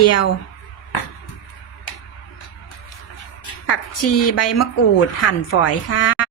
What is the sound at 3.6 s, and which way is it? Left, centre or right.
A woman's voice, left.